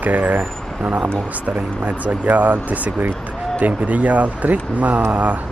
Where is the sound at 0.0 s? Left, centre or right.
Right.